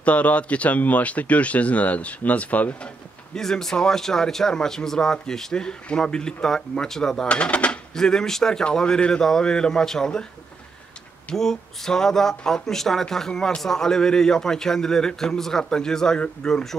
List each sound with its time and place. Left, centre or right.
0.0 s speech: left
3.3 s speech: centre
7.2 s speech: left
7.9 s speech: centre
11.3 s speech: centre